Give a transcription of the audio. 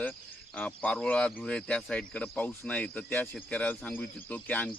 पारोळा, धुळे त्या साईडकडे पाऊस नाही, तर त्या शेतकऱ्याला सांगू इच्छितो की आणखी.